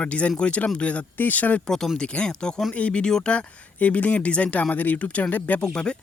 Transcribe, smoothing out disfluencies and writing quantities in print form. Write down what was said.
Design করেছিলাম 2023 সালের প্রথম দিকে। হ্যাঁ, তখন এই ভিডিওটা, এই বিল্ডিংয়ের ডিজাইনটা আমাদের ইউটিউব চ্যানেলে ব্যাপকভাবে।